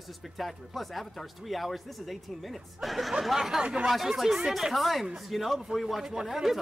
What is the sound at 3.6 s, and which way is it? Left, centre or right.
Speech, right.